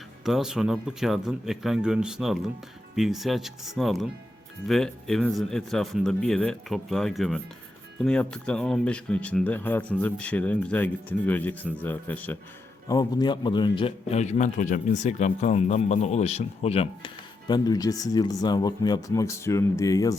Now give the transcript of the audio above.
Daha sonra bu kağıdın ekran görüntüsünü alın, bilgisayar çıktısını alın ve evinizin etrafında bir yere toprağa gömün. Bunu yaptıktan 10-15 gün içinde hayatınızda bir şeylerin güzel gittiğini göreceksiniz arkadaşlar. Ama bunu yapmadan önce Ercüment Hocam Instagram kanalından bana ulaşın. Hocam ben de ücretsiz yıldızname bakımı yaptırmak istiyorum diye yazın.